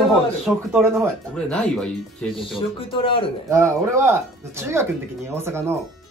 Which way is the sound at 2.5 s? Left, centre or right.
Centre.